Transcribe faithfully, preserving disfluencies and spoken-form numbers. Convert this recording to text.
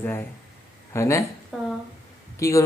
যায়, হয়নে? অঁ। কি কৰোঁ?